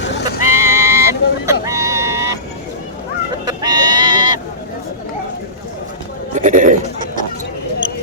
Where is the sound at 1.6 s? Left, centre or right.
Centre.